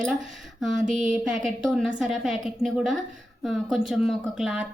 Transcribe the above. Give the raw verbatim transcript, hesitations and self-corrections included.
అది ప్యాకెట్తో ఉన్నా సరే ఆ ప్యాకెట్ని కూడా కొంచెం ఒక క్లాత్.